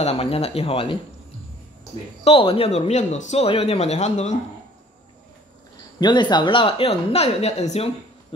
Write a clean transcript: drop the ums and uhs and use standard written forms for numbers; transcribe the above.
De la mañana y jabalí. Todo venía durmiendo, solo yo venía manejando, ¿no? Yo les hablaba, ellos nadie tenía atención.